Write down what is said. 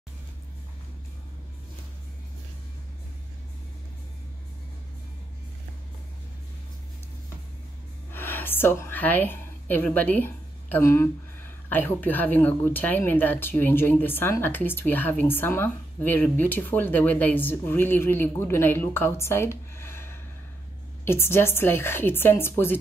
So, hi everybody. I hope you're having a good time and that you're enjoying the sun. At least we are having summer. Very beautiful. The weather is really, really good. When I look outside, it's just like it sends positive.